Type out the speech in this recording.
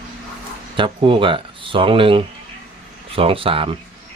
จับคู่กับ21 23